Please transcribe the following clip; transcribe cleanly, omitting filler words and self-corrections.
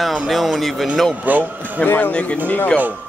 They don't even know, bro. And my nigga Nico.